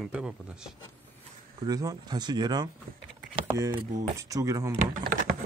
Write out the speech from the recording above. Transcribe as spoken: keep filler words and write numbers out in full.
좀 빼봐봐 다시. 그래서 다시 얘랑 얘 뭐 뒤쪽이랑 한번.